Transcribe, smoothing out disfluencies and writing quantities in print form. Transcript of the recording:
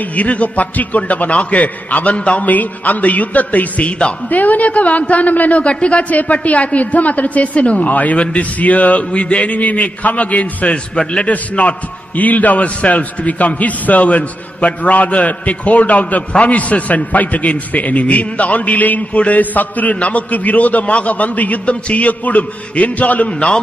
இறுக பற்றிக் கொண்டவனாக அவன் தாமே அந்த யுத்தத்தை செய்தான். దేవుని యొక్క వాగ్దానములను గట్టిగా చేపట్టి ఆ యొక్క యుద్ధం అతడు చేసెను. Even this year, the enemy may come against us, but let us not yield ourselves to become his servants, but rather take hold of the promises and fight against the enemy. இந்த ஆண்டிலேயும் கூட சத்துரு நமக்கு விரோதமாக வந்து யுத்தம் செய்யக்கூடும் என்றாலும் நாம்.